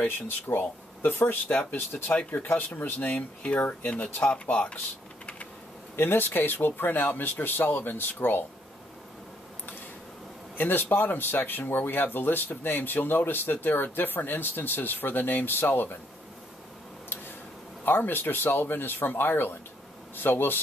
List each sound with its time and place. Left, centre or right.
0.6 s speech: left
5.9 s speech: left
10.6 s speech: left
17.8 s speech: left